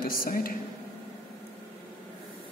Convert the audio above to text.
This side.